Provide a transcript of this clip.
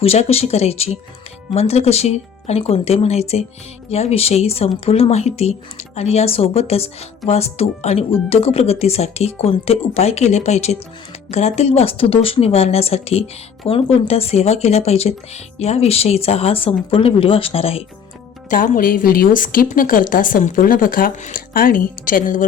पूजा कशी करायची, मंत्र कशी आणि कोणते म्हणायचे याविषयी संपूर्ण माहिती आणि यासोबतच वास्तू आणि उद्योग प्रगतीसाठी कोणते उपाय केले पाहिजेत, घरातील वास्तुदोष निवारण्यासाठी कोणकोणत्या सेवा केल्या पाहिजेत याविषयीचा हा संपूर्ण व्हिडिओ असणार आहे. त्यामुळे व्हिडिओ स्किप न करता संपूर्ण बघा आणि चॅनलवर.